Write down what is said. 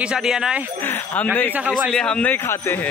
চাহ দিয়া নাই। हम नहीं, इसलिए हम नहीं खाते हैं।